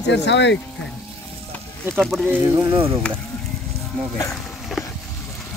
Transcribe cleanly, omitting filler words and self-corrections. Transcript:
चटपटी।